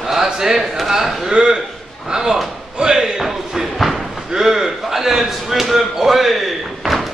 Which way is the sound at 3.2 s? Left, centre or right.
Centre.